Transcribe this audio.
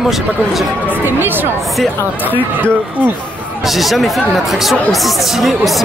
Moi, je sais pas comment vous dire. C'était méchant. C'est un truc de ouf. J'ai jamais fait une attraction aussi stylée, aussi